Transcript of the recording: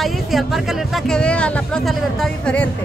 Ahí sí, al Parque Libertad, que vea la Plaza Libertad diferente.